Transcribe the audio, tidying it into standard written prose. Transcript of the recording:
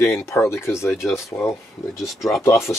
Gain partly because they just dropped off a